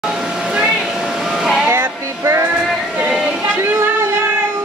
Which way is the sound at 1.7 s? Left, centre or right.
Right.